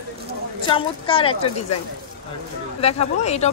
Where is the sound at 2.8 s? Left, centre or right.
Centre.